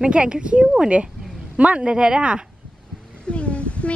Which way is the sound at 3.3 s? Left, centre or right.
Left.